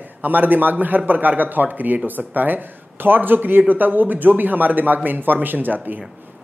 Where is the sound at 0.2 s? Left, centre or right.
Right.